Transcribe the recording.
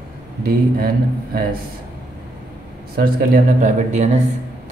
DNS। Search कर लिया हमने प्राइवेट DNS।